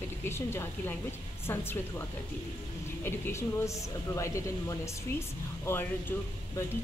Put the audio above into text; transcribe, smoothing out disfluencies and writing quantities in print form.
Education जहाँ की language Sanskrit हुआ करती थी। Education was provided in monasteries और जो